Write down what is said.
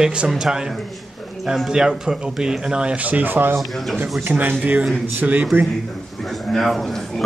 Take some time, but the output will be an IFC file that we can then view in Solibri.